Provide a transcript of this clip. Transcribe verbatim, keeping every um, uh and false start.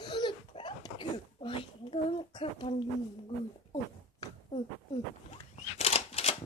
Crap you. I'm gonna crap on you. Oh, mm, mm.